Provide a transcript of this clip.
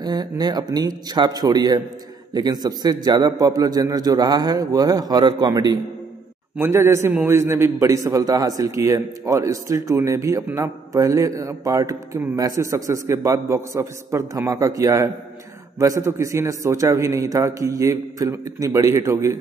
ने अपनी छाप छोड़ी है, लेकिन सबसे ज़्यादा पॉपुलर जेनर जो रहा है वह है हॉरर कॉमेडी। मुंजा जैसी मूवीज ने भी बड़ी सफलता हासिल की है और स्त्री 2 ने भी अपना पहले पार्ट के मैसिव सक्सेस के बाद बॉक्स ऑफिस पर धमाका किया है। वैसे तो किसी ने सोचा भी नहीं था कि ये फिल्म इतनी बड़ी हिट होगी।